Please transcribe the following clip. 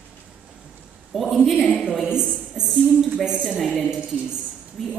Or Indian employees assumed Western identities. We